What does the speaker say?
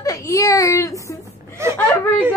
The ears. I forgot.